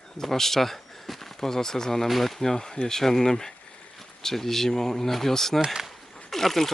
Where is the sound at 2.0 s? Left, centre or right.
Centre.